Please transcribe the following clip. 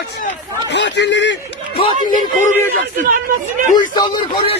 Katilleri korumayacaksın. Bu insanları koruyacaksın.